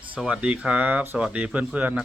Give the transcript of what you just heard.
สวัสดีครับ สวัสดีเพื่อนๆนะ